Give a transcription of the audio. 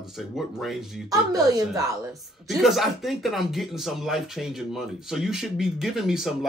To say, what range do you think? $1 million. Because I think that I'm getting some life-changing money. So you should be giving me some.